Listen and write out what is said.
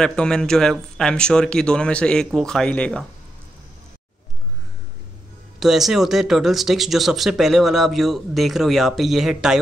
रेप्टोमैन जो है I am sure कि दोनों में से एक वो खा ही लेगा। तो ऐसे होते हैं टर्टल स्टिक्स। जो सबसे पहले वाला आप जो देख रहे हो यहाँ पे, ये है टायो।